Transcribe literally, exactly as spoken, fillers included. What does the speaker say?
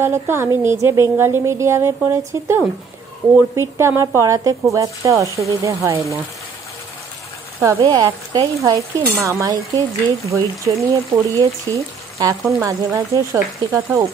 বলতো, আমি নিজে বেঙ্গলি মিডিয়ামে পড়েছি তো অর্পিতটা আমার পড়াতে খুব একটা অসুবিধে হয় না। তবে একটাই হয় কি, মামাইকে যে ধৈর্য নিয়ে পড়িয়েছি, এখন মাঝে মাঝে সত্যি কথা।